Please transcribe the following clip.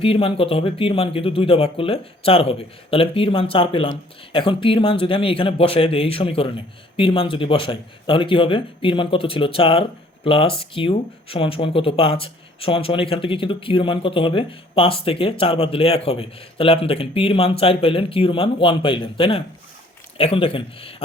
পির মান কত হবে? পির মান কিন্তু 2 দিয়ে ভাগ করলে 4 হবে। তাহলে আমি পির মান 4 পেলাম। এখন পির মান যদি আমি এখানে বসাই দিই, এই সমীকরণে পির মান যদি বসাই, তাহলে কি হবে? পির মান কত ছিল? 4 প্লাস কিউ সমান সমান কত? 5। সমান সমান এখান থেকে কিন্তু কিউর মান কত হবে? 5 থেকে 4 বাদ দিলে 1 হবে। তাহলে আপনি দেখেন পির মান 4 পাইলেন, কিউর মান 1 পাইলেন, তাই না? এখন দেখেন।